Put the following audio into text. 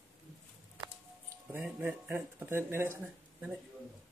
Nenek, nenek, nenek, tempat nenek, nenek sana, nenek.